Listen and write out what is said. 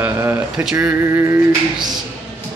Pictures.